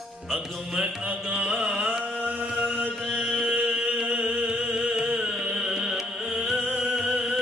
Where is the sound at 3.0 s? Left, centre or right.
Centre.